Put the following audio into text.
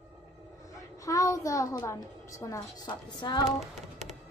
How the, hold on, I'm just gonna swap this out.